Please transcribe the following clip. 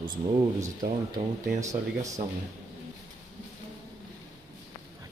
Os mouros e tal, então tem essa ligação, né?